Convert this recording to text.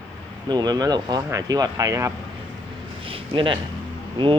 หนูมันมาหลบเขาหาที่ปลอดภัยนะครับนี่แหละงู